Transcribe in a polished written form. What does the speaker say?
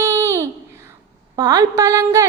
பால் பழங்கள்.